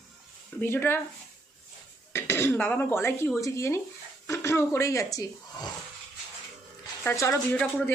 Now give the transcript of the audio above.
ভিডিওটা, বাবা আমার গলায় কী হয়েছে কি জানি, করেই যাচ্ছি। তা চলো ভিডিওটা পুরো।